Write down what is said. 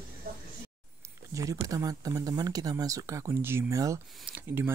Jadi pertama teman-teman kita masuk ke akun Gmail, di mana.